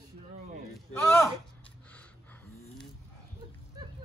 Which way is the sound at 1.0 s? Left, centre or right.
Centre.